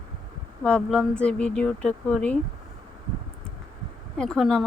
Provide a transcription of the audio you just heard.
ভাবলাম যে ভিডিওটা করি। এখন।